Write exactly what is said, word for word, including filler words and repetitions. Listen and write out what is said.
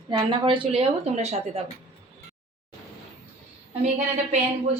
রান্নাঘরে চলে যাবো, তোমরা সাথে থাকো। আমি এখানে একটা প্যান বসিয়ে।